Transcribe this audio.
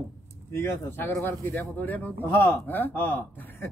ঠিক আছে। সাগর পার কি দেখো তো নদী। হ্যাঁ হ্যাঁ।